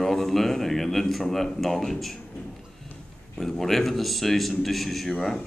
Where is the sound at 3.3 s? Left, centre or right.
Centre.